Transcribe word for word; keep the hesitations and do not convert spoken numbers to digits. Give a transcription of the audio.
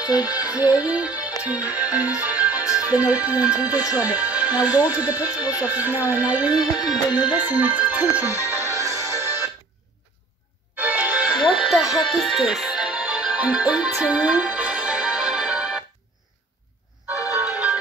For getting to these Spinopi into the trouble. Now go to the principal's office now, and I really hope you learn your lesson in detention. What the heck is this? An eighteen?